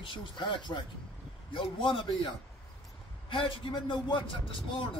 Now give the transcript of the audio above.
Shoes, Patrick. You'll wanna be here. Patrick, you made no WhatsApp this morning.